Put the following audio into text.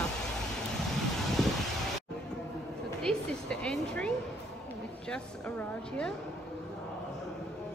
So this is the entry. We just arrived here.